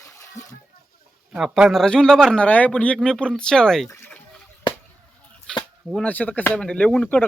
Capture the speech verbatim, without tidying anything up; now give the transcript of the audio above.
हा, पंधरा जूनला भरणार आहे, पण एक मे पर्यंत शाळा आहे. उन्हाच्या तर कसं आहे म्हणजे लय ऊन कडक.